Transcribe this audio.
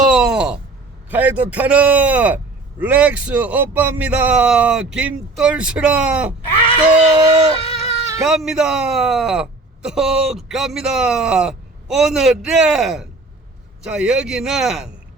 카약도 타는 렉스 오빠입니다. 김돌수랑 또 갑니다. 또 갑니다. 오늘은 자, 여기는